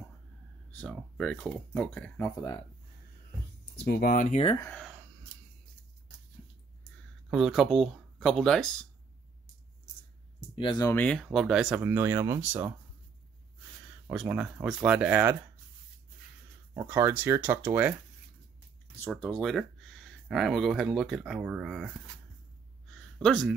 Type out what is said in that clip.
So, very cool. Okay, enough of that. Let's move on here. Comes with a couple dice. You guys know me. Love dice. I have a million of them, so always glad to add. More cards here tucked away. Sort those later. All right, we'll go ahead and look at our. There's